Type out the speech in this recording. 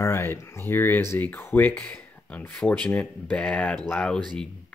All right, here is a quick, unfortunate, bad, lousy,